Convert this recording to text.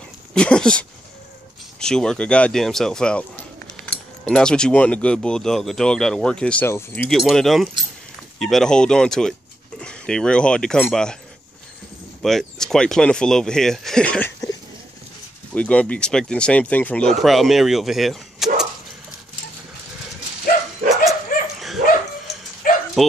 She'll work her goddamn self out. And that's what you want in a good bulldog, a dog that'll work himself. If you get one of them, you better hold on to it. They real hard to come by. But it's quite plentiful over here. We're going to be expecting the same thing from little Proud Mary over here.